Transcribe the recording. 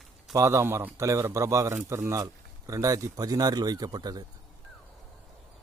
பாதாமரம் தலைவர் பிரபாகரன் பிறந்தநாள் 2016 வைக்கப்பட்டது.